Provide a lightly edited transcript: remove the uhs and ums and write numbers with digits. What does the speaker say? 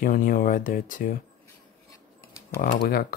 O'Neal right there too. Wow, we got